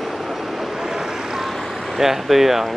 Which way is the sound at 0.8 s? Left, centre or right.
Centre.